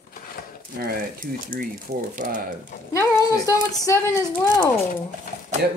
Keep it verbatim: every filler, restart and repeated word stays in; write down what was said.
All right, two, three, four, five. Now we're almost six. done with seven as well. Yep.